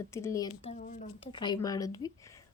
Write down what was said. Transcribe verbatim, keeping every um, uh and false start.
ತಿನ್ನಲಿ ಅಂತ ನೋಡೋಣ ಅಂತ ಟ್ರೈ ಮಾಡಿದ್ವಿ.